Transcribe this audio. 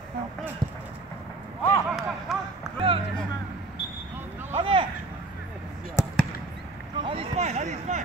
Hadi. Hadi İsmail, hadi İsmail.